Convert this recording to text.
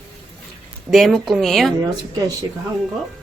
네 묶음이에요? 네, 6개씩 한 거.